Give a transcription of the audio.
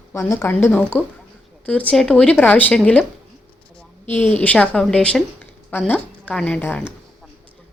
വന്ന് കണ്ടു നോക്കൂ. തീർച്ചയായിട്ടും ഒരു പ്രാവശ്യമെങ്കിലും ഈ ഇഷ ഫൗണ്ടേഷൻ വന്ന് കാണേണ്ടതാണ്.